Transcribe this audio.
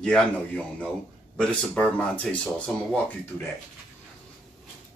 Yeah, I know you don't know, but it's a beurre monté sauce. I'm gonna walk you through that.